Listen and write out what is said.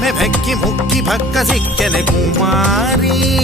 వెక్కి ముక్కి భక్క సిక్కెನೆ కుమారి.